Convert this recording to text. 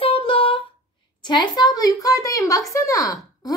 Abla. Chelsea abla yukarıdayım baksana.